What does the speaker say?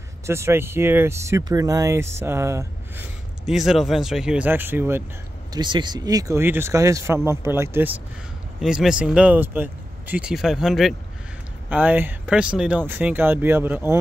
Just right here, super nice. These little vents right here is actually what 360 Eco, he just got his front bumper like this, and he's missing those. But GT500, I personally don't think I'd be able to own